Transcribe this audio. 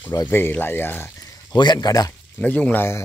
rồi về lại hối hận cả đời. Nói chung là.